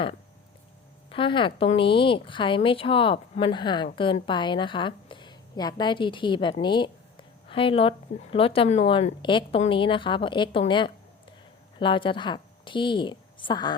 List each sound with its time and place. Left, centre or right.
1.1 s a woman's voice: left